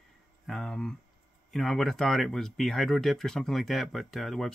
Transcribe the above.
You know, I would have thought it was be hydro dipped or something like that, but the website